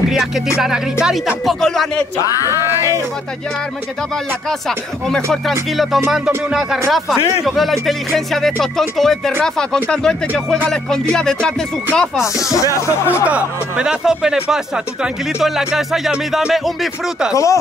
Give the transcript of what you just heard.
Creías que te iban a gritar y tampoco lo han hecho. ¡Ay! Batallar, me quedaba en la casa, o mejor tranquilo tomándome una garrafa. ¿Sí? Yo veo la inteligencia de estos tontos es de Rafa, contando este que juega a la escondida detrás de sus gafas. Pedazo puta, pedazo pene pasa, tú tranquilito en la casa y a mí dame un bifrutas. ¿Cómo?